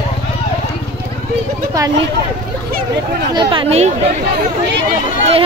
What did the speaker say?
पानी, ये पानी।